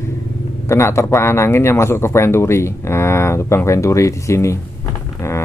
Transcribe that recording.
Kena terpaan angin yang masuk ke venturi. Nah, lubang venturi di sini. Nah,